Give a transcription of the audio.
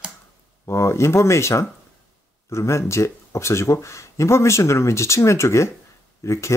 뭐 information 누르면 이제 없어지고, information 누르면 이제 측면 쪽에 이렇게.